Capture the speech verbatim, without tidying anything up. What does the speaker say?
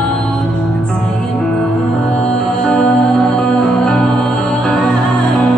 And saying bye.